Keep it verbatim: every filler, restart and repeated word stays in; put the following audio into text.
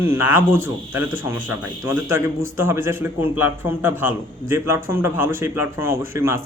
না বোঝো তাহলে তো সমস্যা ভাই। তোমাদের তো আগে বুঝতে হবে যে আসলে কোন প্ল্যাটফর্মটা ভালো। যে প্ল্যাটফর্মটা ভালো সেই প্ল্যাটফর্ম অবশ্যই মাস্ট।